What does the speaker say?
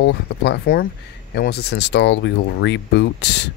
The platform, and once it's installed, we will reboot.